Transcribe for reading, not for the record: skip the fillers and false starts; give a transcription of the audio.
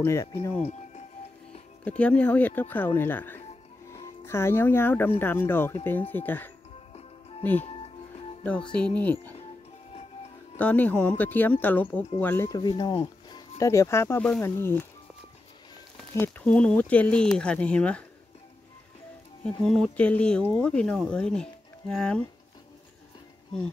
นี่แหละพี่น้อง กระเทียมที่เฮาเฮ็ดกับข้าวนี่แหละ ขายาวๆ ดำๆ ดอกที่เป็นจั่งซี้จ้ะ นี่ ดอกสีนี่ ตอนนี้หอมกระเทียมตลบอบอวนเลยจ้ะพี่น้อง แต่เดี๋ยวพามาเบิ่งอันนี้ เห็ดหูหนูเจลลี่ค่ะ นี่เห็นปะ เห็ดหูหนูเจลลี่ โอ้ย พี่น้องเอ้ย นี่ งาม